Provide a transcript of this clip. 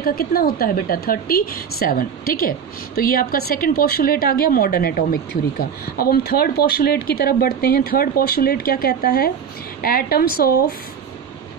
का कितना होता है बेटा? 37। ठीक है, तो ये आपका सेकंड पोस्टुलेट आ गया modern atomic theory का। अब हम थर्ड पोस्टुलेट की तरफ बढ़ते हैं। थर्ड पोस्टुलेट क्या कहता है? Atoms of